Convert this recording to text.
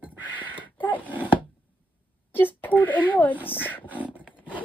That just pulled inwards.